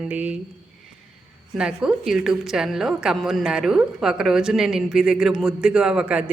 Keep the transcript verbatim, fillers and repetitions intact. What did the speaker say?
నాకు యూట్యూబ్ ఛానల్లో ఒక అమ్మ ఉన్నారు. ఒకరోజు నేను ఇంటి దగ్గర ముద్దుగా ఒక.